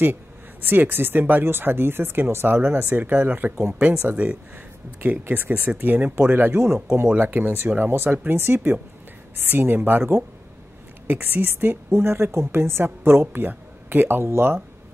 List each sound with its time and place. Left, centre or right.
0.0 s speech: right
5.2 s speech: right